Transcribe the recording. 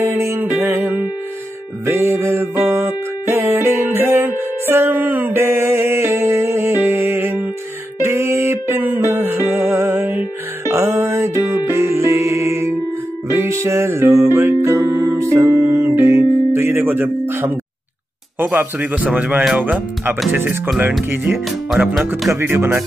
In hand, we will walk hand in hand someday. Deep in my heart, I do believe we shall overcome someday. तो ये देखो, जब हम hope आप सभी को समझ में आया होगा। आप अच्छे से इसको लर्न कीजिए और अपना खुद का वीडियो बना।